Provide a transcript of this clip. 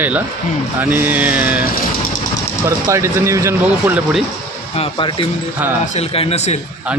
यायला आणि परत पार्टीचं नियोजन बघू पुढल्या पुढे. हां, पार्टीमध्ये काय असेल काय नसेल. आणि.